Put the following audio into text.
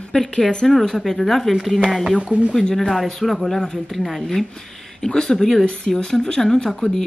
Perché se non lo sapete, da Feltrinelli o comunque in generale sulla collana Feltrinelli, in questo periodo estivo stanno facendo un sacco di